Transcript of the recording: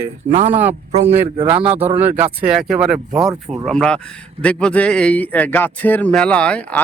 নানা রঙের নানা ধরনের গাছে একেবারে ভরপুর। আমরা দেখব যে এই গাছের মেলায়।